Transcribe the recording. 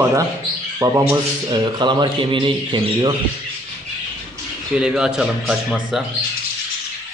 Arada babamız kalamar kemiğini kemiriyor. Şöyle bir açalım kaçmazsa.